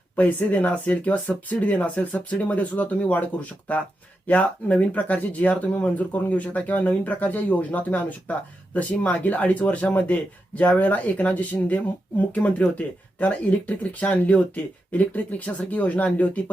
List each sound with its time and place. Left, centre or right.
0.2 s speech: left